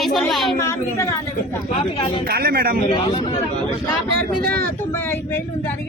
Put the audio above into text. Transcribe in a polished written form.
కాలే మేడం. నా పేరు మీద 95,000 ఉంది. అడిగి.